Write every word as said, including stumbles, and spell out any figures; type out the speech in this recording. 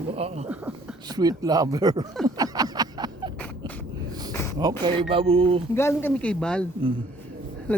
Wow. Sweet lover. Okay, babu. Galing kami kay Bal. Mm.